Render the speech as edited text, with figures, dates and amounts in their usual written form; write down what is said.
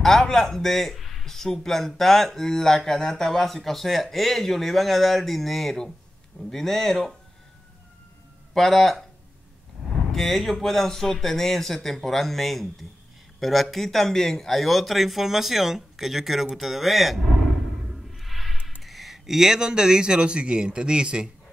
Habla de suplantar la canasta básica, o sea, ellos le iban a dar dinero, un dinero para que ellos puedan sostenerse temporalmente. Pero aquí también hay otra información que yo quiero que ustedes vean. Y es donde dice lo siguiente, dice: